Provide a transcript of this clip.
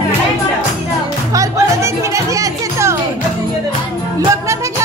কল্পনাদি ধীরে আছে তো, লোক না থাকলে।